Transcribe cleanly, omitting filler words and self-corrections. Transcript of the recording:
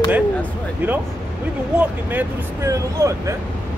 Man. That's right. You know? We've been walking, man, through the Spirit of the Lord, man.